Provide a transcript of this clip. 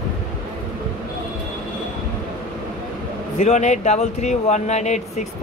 018331986।